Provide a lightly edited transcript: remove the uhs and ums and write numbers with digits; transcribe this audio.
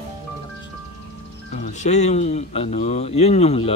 Ah, siya yung ano, yun yung love.